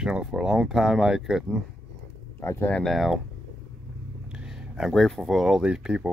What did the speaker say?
For a long time I couldn't. I can now. I'm grateful for all these people.